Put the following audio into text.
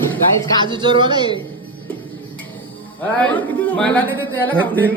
Guys, काजू चोर बघा हे. मला नाही ते त्याला. तीन.